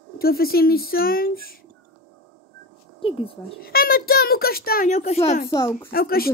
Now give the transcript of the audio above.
Estou a fazer missões. O que é que isso faz? Ah, matou-me o castanho, é o castanho. Pessoal, É o castanho.